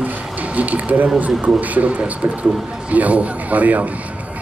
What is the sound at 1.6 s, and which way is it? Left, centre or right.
Speech, right.